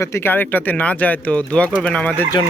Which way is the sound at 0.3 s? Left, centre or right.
Left.